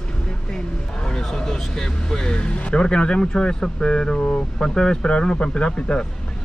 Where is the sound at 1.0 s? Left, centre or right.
Centre.